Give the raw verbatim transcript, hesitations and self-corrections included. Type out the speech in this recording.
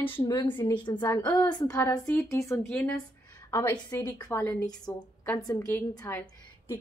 Menschen mögen sie nicht und sagen, oh, ist ein Parasit, dies und jenes. Aber ich sehe die Qualle nicht so. Ganz im Gegenteil. Die